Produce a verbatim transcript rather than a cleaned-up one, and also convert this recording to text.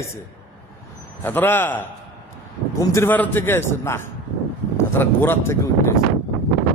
আইছে? হেতারা গুমতির ভারত থেকে আইছে না, হেতারা গোড়ার থেকে উঠে আইছে।